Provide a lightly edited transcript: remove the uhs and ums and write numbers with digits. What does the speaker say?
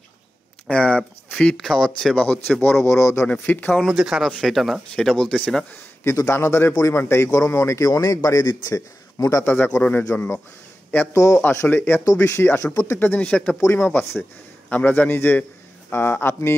Fit খাওয়াচ্ছে বা হচ্ছে বড় বড় ধরনের ফিট খাওয়ানো যে খারাপ সেটা না, সেটা বলতেছি না, কিন্তু দানাদারের পরিমাণটা এই গরমে অনেকে অনেক বাড়িয়ে দিচ্ছে মোটা তাজাকরণের জন্য। এত আসলে এত বেশি, আসলে প্রত্যেকটা জিনিসের একটা পরিমাপ আছে। আমরা জানি যে আপনি